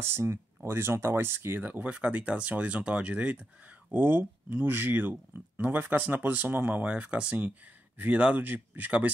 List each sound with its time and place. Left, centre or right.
0.0 s speech: right
1.6 s speech: right
3.9 s speech: right
6.8 s speech: right